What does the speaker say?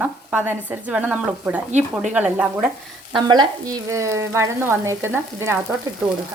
അപ്പം അതനുസരിച്ച് വേണം നമ്മൾ ഉപ്പിടാൻ. ഈ പൊടികളെല്ലാം കൂടെ നമ്മൾ ഈ വഴന്ന് വന്നേക്കുന്ന ഇതിനകത്തോട്ട് ഇട്ട് കൊടുക്കാം.